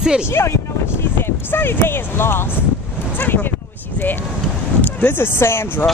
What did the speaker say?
City. She don't even know where she's at. Sunny Day is lost. Sunny Day don't know where she's at. This is Sandra.